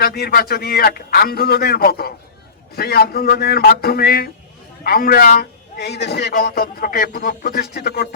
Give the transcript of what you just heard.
নির্বাচনী এক আন্দোলনের মতো, সেই আন্দোলনের মাধ্যমে আমরা এই দেশে গণতন্ত্রকে পুনঃপ্রতিষ্ঠিত করতে।